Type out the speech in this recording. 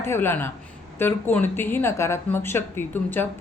ठेवला ना तर कोणतीही नकारात्मक शक्ती तुमच्या